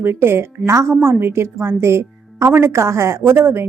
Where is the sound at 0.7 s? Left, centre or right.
Right.